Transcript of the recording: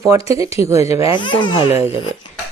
পর থেকে ঠিক হয়ে যাবে, একদম ভালো হয়ে যাবে।